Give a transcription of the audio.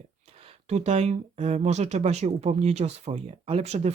Tutaj może trzeba się upomnieć o swoje, ale przede